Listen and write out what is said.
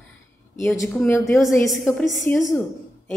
E eu digo, meu Deus, é isso que eu preciso.